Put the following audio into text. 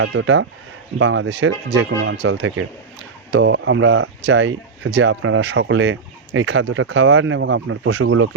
খাদ্যটা বাংলাদেশের যে কোনো অঞ্চল থেকে। তো আমরা চাই যে আপনারা সকলে এই খাদ্যটা খাওয়ান এবং আপনার পশুগুলোকে।